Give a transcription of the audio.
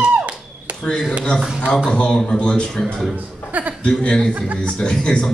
create enough alcohol in my bloodstream to do anything these days. I'm